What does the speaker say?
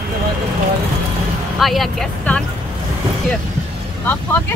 War ja gestern. Hier, war vorgestern.